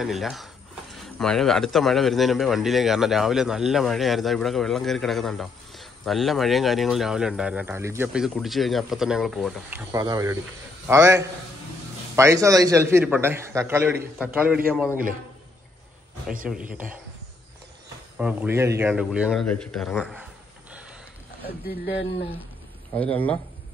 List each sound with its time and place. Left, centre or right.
0.0 s a man's voice: centre
16.4 s a man's voice: centre
18.1 s a man's voice: centre
21.8 s speech: left
22.9 s a man's voice: centre